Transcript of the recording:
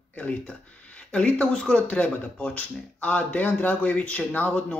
Elita. Elita uskoro treba da počne, a Dejan Dragojević je navodno